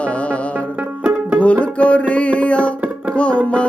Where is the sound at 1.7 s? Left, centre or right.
Left.